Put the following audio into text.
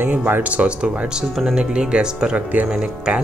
White sauce. तो white sauce बनाने के लिए गैस पर रख दिया मैंने एक पैन।